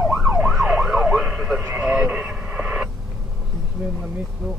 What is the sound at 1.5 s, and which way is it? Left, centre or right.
Radio, centre.